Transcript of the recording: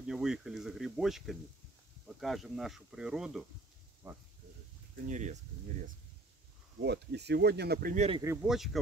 Сегодня выехали за грибочками, покажем нашу природу. Макс, скажи, только не резко, не резко. Вот, и сегодня на примере грибочков.